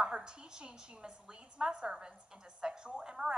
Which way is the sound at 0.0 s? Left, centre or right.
Right.